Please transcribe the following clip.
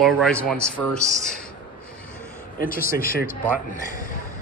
Low-rise ones first. Interesting shaped button.